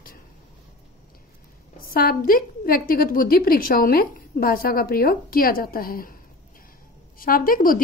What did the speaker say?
शाब्दिक व्यक्तिगत बुद्धि परीक्षाओं में भाषा का प्रयोग किया जाता है। शाब्दिक बुद्धि।